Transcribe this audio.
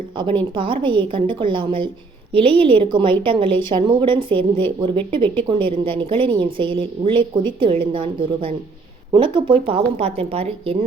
அவனின் பார்வையை கண்டு கொள்ளாமல் இலையில் இருக்கும் ஐட்டங்களை சண்முவுடன் சேர்ந்து ஒரு வெட்டு வெட்டி கொண்டிருந்த நிகழினியின் செயலில் உள்ளே கொதித்து எழுந்தான் துருவன். உனக்கு போய் பாவம் பார்த்தேன் பாரு, என்ன.